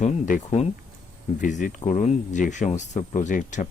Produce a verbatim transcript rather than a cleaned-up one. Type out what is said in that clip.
দেখুন, ভিজিট করুন যে সমস্ত প্রজেক্ট।